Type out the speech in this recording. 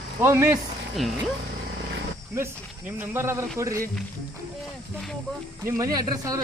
ಓ miss, miss, ನಿಮ್ಮ number ಆದ್ರೂ ಕೊಡ್ರಿ. ನಿಮ್ಮ ಮನೆ ಅಡ್ರೆಸ್ ಆದ್ರೂ.